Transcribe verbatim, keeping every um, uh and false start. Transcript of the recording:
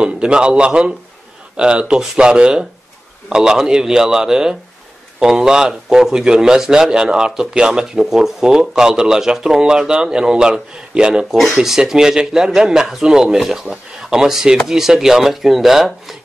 Demək, Allahın ə, dostları, Allahın evliyaları, onlar qorxu görməzlər. Yəni artıq qiyamət günü qorxu qaldırılacaqdır onlardan. Yəni onlar yəni qorxu hiss etməyəcəklər və məhzun olmayacaqlar. Amma sevgi isə qiyamət günündə.